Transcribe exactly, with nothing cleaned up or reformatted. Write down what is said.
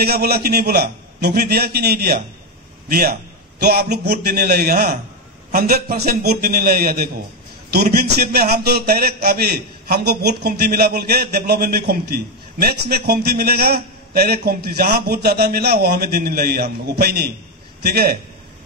देगा बोला कि नहीं बोला? नौकरी दिया कि नहीं दिया? दिया। तो आप लोग वोट देने लगेगा। हाँ, hundred percent vote देने लगेगा। देखो, दूरबीन सीट में हम तो डायरेक्ट अभी हमको वोट कमती मिला बोल के डेवलपमेंट भी कमती, नेक्स्ट में कमती मिलेगा, डायरेक्ट कमती, जहां वोट ज्यादा मिला वो हमें देने लगेगा हम लोग, उपाय नहीं, ठीक है।